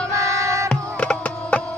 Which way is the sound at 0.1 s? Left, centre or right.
Right.